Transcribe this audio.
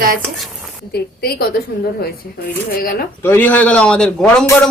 আছে, দেখতেই কত সুন্দর হয়েছে, তৈরি হয়ে গেল। তৈরি হয়ে গেল আমাদের গরম গরম।